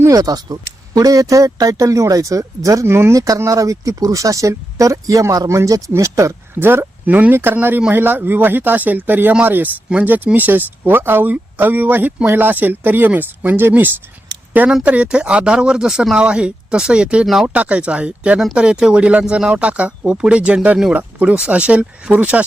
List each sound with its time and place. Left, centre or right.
0.0 s speech: right
2.8 s speech: right
3.2 s speech: right
6.5 s speech: right
14.7 s speech: centre
17.5 s speech: centre